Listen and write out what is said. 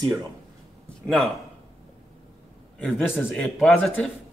Serum. Now, if this is A positive,